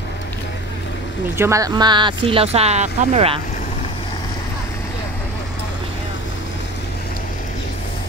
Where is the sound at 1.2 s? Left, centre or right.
Centre; by 3.3 s right.